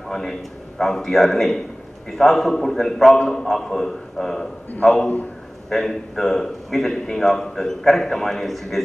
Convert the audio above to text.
On a wrong tRNA. This also puts the problem of how then the misediting of the correct amino acid.